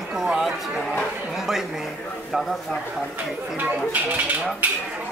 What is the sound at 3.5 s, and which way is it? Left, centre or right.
Speech, right.